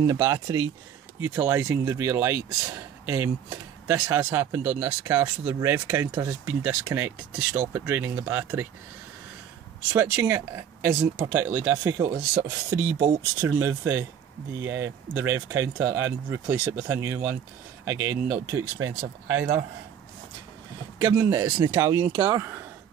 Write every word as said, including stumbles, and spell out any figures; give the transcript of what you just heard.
The battery utilising the rear lights. Um, this has happened on this car, so the rev counter has been disconnected to stop it draining the battery. Switching it isn't particularly difficult. There's sort of three bolts to remove the, the, uh, the rev counter and replace it with a new one. Again, not too expensive either. Given that it's an Italian car,